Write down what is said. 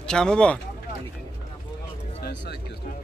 Kami bor.